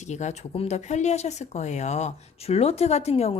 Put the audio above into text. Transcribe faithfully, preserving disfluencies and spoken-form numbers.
기가 조금 더 편리하셨을 거예요. 줄노트 같은 경우.